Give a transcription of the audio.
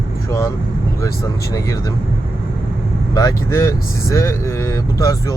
Şu an Bulgaristan'ın içine girdim. Belki de size bu tarz yol